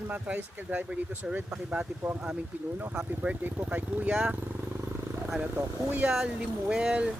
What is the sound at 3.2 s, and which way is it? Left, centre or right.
Speech, centre.